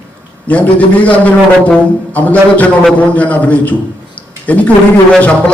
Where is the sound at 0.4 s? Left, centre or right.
Centre.